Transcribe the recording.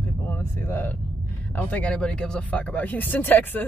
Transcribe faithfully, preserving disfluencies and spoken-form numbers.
People want to see that. I don't think anybody gives a fuck about Houston, Texas.